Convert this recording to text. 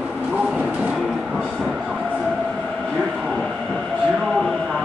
東急田園都市線直通急行中央林間。